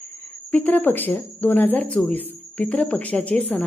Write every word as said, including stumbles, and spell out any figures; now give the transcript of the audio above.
पितृपक्ष दोन हजार चोवीस. पितृपक्षाचे सणा.